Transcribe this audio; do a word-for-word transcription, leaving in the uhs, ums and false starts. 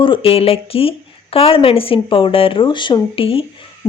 ಮೂರು ಏಲಕ್ಕಿ, ಕಾಳು ಮೆಣಸಿನ ಪೌಡರು, ಶುಂಠಿ.